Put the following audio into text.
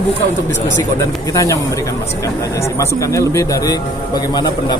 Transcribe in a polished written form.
Buka untuk diskusi kok, dan kita hanya memberikan masukan saja sih. Masukannya lebih dari bagaimana pendapat.